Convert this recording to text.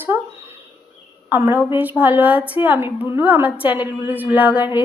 আমরাও বেশ ভালো আছি। আমি বুলু, আমার channel Bulu's blog and.